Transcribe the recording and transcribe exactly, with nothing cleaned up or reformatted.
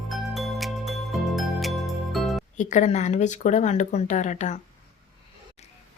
ఇక్కడ non veg కూడా వండుకుంటారట.